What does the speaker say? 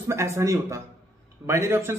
में ऐसा नहीं होता। Binary option.